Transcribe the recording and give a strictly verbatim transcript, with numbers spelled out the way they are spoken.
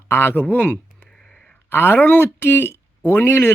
ஆகவும், அறுநூற்றி ஒன்றில்.